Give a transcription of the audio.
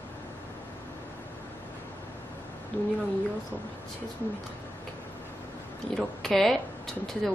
눈이랑 이어서 같이 해줍니다. 이렇게 전체적으로.